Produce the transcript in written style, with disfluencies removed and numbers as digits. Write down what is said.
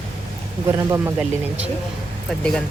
గుర్రంబొమ్మ గల్లీ నుంచి కొద్దిగా.